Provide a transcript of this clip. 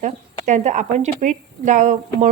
त्यानंतर आपण जे पीठ.